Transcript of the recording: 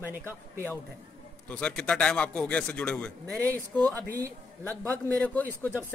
महीने का पे आउट है। तो सर कितना टाइम आपको हो गया इससे जुड़े हुए? मेरे इसको अभी लगभग मेरे को इसको जब से।